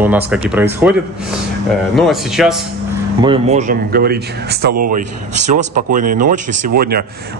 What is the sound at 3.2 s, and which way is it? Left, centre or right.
Speech, centre.